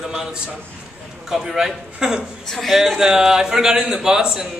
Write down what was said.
Amount of Sun. Copyright. And I forgot it in the bus, and